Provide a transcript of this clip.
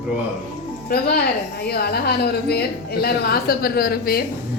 பிரபாகரன். ஐயோ, அழகான ஒரு பேர், எல்லாரும் ஆசைப்படுற ஒரு பேர்.